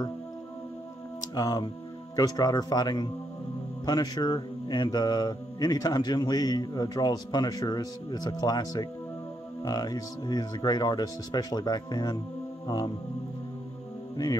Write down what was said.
Ghost Rider fighting Punisher, and anytime Jim Lee draws Punisher, it's a classic. He's a great artist, especially back then. And